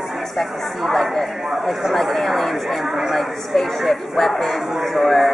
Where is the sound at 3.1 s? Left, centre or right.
Centre.